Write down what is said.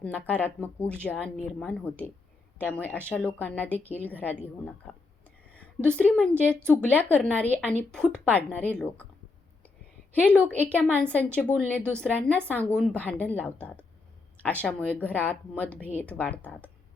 नकारात्मक ऊर्जा निर्माण होते. त्यामुळे अशा लोकांना देखील घरात घेऊ नका. दुसरी म्हणजे चुगल्या करणारे आणि फूट पाडणारे लोक. हे लोक एका माणसांचे बोलणे दुसऱ्यांना सांगून भांडण लावतात. अशामुळे घरात मतभेद वाढतात.